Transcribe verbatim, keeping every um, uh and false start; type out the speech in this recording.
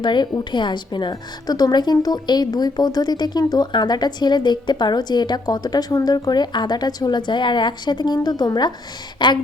এবারে উঠে আসবে না। তো তোমরা কিন্তু এই দুই পদ্ধতিতে কিন্তু আদাটা ছেলে দেখতে পারো যে এটা কতটা সুন্দর করে আদাটা ছোলা যায়। আর একসাথে কিন্তু তোমরা এক।